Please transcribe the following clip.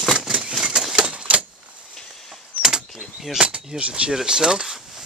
Okay, here's the chair itself.